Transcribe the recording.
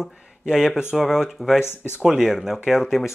E aí a pessoa vai escolher, né? Eu quero o tema.